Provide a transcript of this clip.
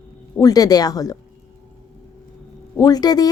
উল্টে দেয়া হলো। উল্টে দিয়ে।